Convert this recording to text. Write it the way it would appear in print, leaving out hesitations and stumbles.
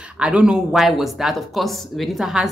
I don't know why was that. Of course, Venita has